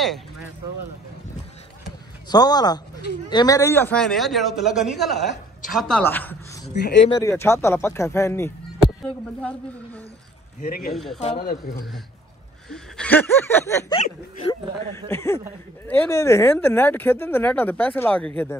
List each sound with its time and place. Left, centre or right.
2.2 s a man's voice: centre
10.6 s a man's voice: left
10.9 s a man's voice: centre
11.3 s a man's voice: left
12.6 s speech: centre